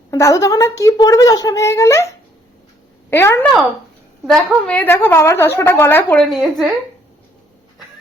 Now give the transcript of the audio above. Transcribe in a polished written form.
দাদু তখন আর কি পরবে চশমা ভেঙে গেলে? এই অর্ণব, দেখো মেয়ে, দেখো বাবার চশমাটা গলায় পরে নিয়েছে।